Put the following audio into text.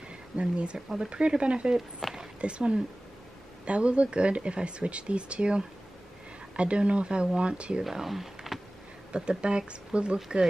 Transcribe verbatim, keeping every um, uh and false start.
And then these are all the pre-order benefits. This one, that would look good if I switched these two. I don't know if I want to though, but the backs would look good.